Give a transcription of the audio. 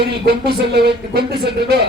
கொண்டு சென்று.